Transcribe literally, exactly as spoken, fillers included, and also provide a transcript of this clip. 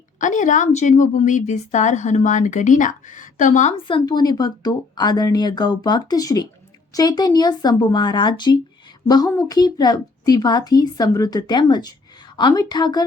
અને રામ જન્મભૂમિ વિસ્તાર હનુમાનગઢીના તમામ સંતો અને ભક્તો, આદરણીય ગૌભક્ત શ્રી ચૈતન્ય શંભુ મહારાજજી બહુમુખી પ્રતિભાથી સમૃદ્ધ તેમજ અમિત ઠાકર.